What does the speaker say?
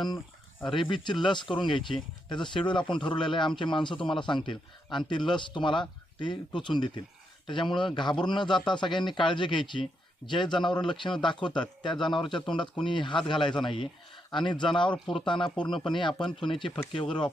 रेबीजची लस करून घ्यायची. त्याचं शेड्यूल आपण ठरवलेलं आहे, आमचे माणसं तुम्हाला सांगतील आणि ती लस तुम्हाला ती टोचून देतील. त्याच्यामुळं घाबरून न जाता सगळ्यांनी काळजी घ्यायची. जे जनावरं लक्षणं दाखवतात त्या जनावरांच्या तोंडात कोणी हात घालायचा नाही आणि जनावर पुरताना पूर्णपणे आपण चुन्याचे फक्के वगैरे.